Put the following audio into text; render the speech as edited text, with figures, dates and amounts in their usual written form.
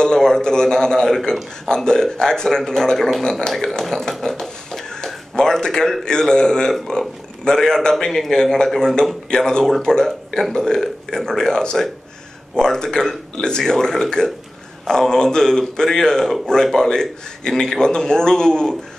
வாழ்த்துறது நானா இருக்கும். அந்த ஆக்சிடென்ட் நடக்கணும்னு நான் நினைக்கிறேன். வாழ்த்துக்கள். இதில் நிறையா டப்பிங் இங்கே நடக்க வேண்டும், எனது உள்பட என்பது என்னுடைய ஆசை. வாழ்த்துக்கள் லிசி அவர்களுக்கு. அவங்க வந்து பெரிய உழைப்பாளி. இன்னைக்கு வந்து முழு